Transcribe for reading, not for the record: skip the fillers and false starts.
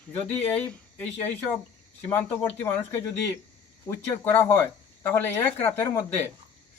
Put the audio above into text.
যদি এইসব সীমান্তবর্তী মানুষকে যদি উচ্ছেদ করা হয়, তাহলে এক রাতের মধ্যে।